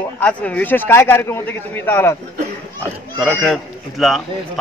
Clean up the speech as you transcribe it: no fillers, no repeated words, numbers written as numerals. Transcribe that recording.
आज विशेष काय कार्यक्रम होते की तुम्ही इथं आलात? आज करडखेड इथला.